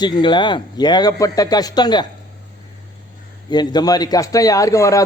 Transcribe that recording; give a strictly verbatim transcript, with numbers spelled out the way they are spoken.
வச்சுக்கோங்களேன், ஏகப்பட்ட கஷ்டங்க. இந்த மாதிரி கஷ்டம் யாருக்கும் வராது.